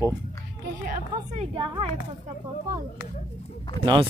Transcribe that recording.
Eu posso ligar pra ficar Popó? Não.